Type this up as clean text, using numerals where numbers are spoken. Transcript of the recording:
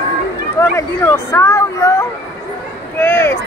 Con el dinosaurio que